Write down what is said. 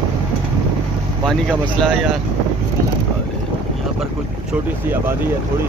पानी का मसला है यार। और यहाँ पर कुछ छोटी सी आबादी है, थोड़ी।